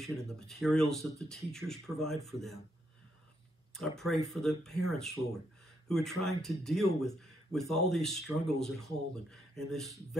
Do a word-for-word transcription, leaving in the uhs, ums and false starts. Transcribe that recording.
And the materials that the teachers provide for them. I pray for the parents, Lord, who are trying to deal with, with all these struggles at home and, and this